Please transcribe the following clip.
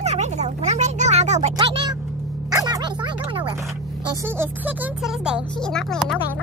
I'm not ready to go. When I'm ready to go, I'll go. But right now, I'm not ready, so I ain't going nowhere. And she is kicking to this day. She is not playing no games.